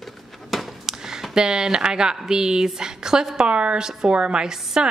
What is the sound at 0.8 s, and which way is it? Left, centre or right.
Speech, centre.